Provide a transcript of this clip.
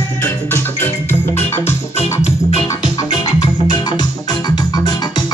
(no speech)